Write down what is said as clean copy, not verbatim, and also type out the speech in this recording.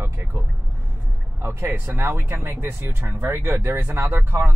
Okay, cool. Okay, so now we can make this U-turn. Very good. There is another car on